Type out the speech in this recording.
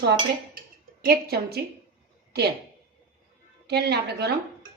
તો આપણે 1 ચમચી તેલને આપણે ગરમ.